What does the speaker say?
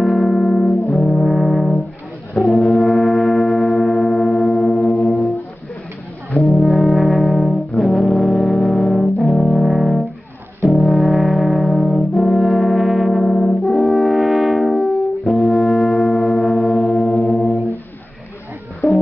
(no speech)